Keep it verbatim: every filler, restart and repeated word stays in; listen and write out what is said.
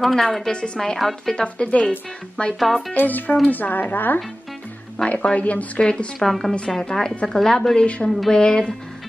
Home now, and this is my outfit of the day. My top is from Zara. My accordion skirt is from Kamiseta. It's a collaboration with